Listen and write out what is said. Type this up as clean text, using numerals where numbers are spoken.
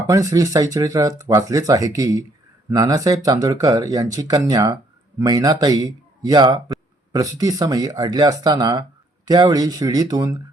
आपण श्री साईचरित्रात वाचलेच आहे की नानासाहेब चांदोरकर यांची कन्या मैनाताई या प्रसूतीसमयी अडल्या असताना त्यावेळी शिर्डीतून.